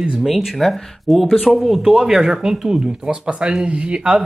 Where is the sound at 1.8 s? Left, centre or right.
Centre.